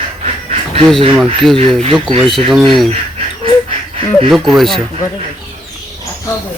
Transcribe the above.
কি হয়েছে তোমার? কি হয়েছে? দুঃখ পাইছো তুমি? দুঃখ পাইছো?